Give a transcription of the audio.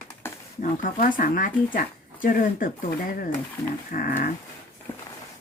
น้องเขาก็สามารถที่จะเจริญเติบโตได้เลยนะคะ